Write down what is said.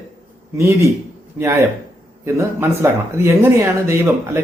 നീതി, ന്യായം എന്ന് മനസ്സിലാക്കണം. അത് എങ്ങനെയാണ് ദൈവം അല്ലെങ്കിൽ